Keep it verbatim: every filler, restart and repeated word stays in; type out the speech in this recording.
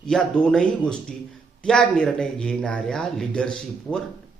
या दोनही गोष्टी त्या निर्णय घेणाऱ्या लिडरशिपवर.